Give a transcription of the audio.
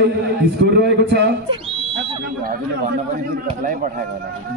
Score रहेको छ। हजुरले भन्दा पनि फेरि कसलाई पठाएको होला।